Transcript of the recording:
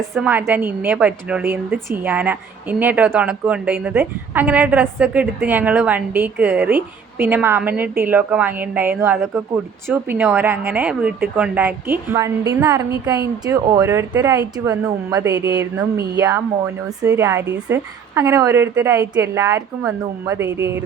Dress മാറ്റാൻ ഇന്നേ പറ്റുന്നുള്ളൂ, എന്ത് ചെയ്യാനാ, ഇന്നേട്ടോ തുണക്ക് കൊണ്ടുപോയിരുന്നത്. അങ്ങനെ ഡ്രസ്സൊക്കെ എടുത്ത് ഞങ്ങൾ വണ്ടി കയറി. പിന്നെ മാമന് ടിലൊക്കെ വാങ്ങിയിട്ടുണ്ടായിരുന്നു, അതൊക്കെ കുടിച്ചു. പിന്നെ ഓരങ്ങനെ വീട്ടിൽ കൊണ്ടാക്കി. വണ്ടിയിൽ നിന്ന് ഇറങ്ങിക്കഴിഞ്ഞിട്ട് ഓരോരുത്തരായിട്ട് വന്ന് ഉമ്മ തരികയായിരുന്നു. മിയ, മോനൂസ്, രാരീസ്, അങ്ങനെ ഓരോരുത്തരായിട്ട് എല്ലാവർക്കും വന്ന് ഉമ്മ തരികയായിരുന്നു.